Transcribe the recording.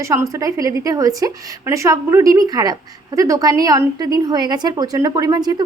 সমস্তটাই ফেলে দিতে হয়েছে, মানে সবগুলো ডিমই খারাপ। হয়তো দোকানে অনেকটা দিন হয়ে গেছে আর প্রচণ্ড পরিমাণ যেহেতু।